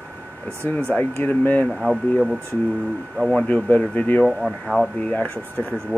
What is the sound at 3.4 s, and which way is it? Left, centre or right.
Speech, left.